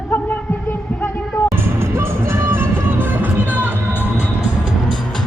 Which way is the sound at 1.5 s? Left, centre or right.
Right.